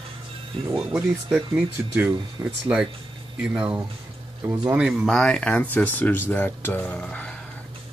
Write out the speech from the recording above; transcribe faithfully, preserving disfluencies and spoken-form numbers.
You know, what, what do you expect me to do? It's like, you know, it was only my ancestors that uh,